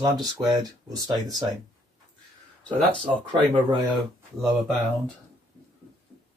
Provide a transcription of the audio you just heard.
Lambda squared will stay the same. So that's our Cramer-Rao lower bound.